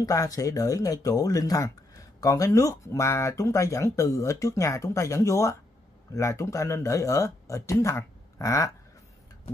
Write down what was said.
Ta sẽ để ngay chỗ linh thần. Còn cái nước mà chúng ta dẫn từ ở trước nhà chúng ta dẫn vô á, là chúng ta nên để ở chính thần.